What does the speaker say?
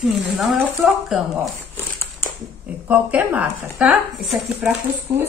Não é o flocão, ó. É qualquer marca, tá? Esse aqui pra cuscuz.